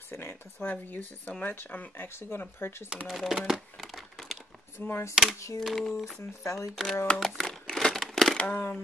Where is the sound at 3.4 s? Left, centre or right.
Centre.